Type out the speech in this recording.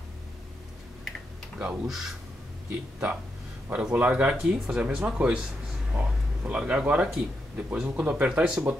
Gaúcho. Aqui, tá. Agora eu vou largar aqui, fazer a mesma coisa. Ó, vou largar agora aqui. Depois, quando eu apertar esse botão